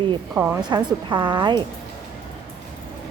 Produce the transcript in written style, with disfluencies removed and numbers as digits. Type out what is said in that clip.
ของชั้นสุดท้าย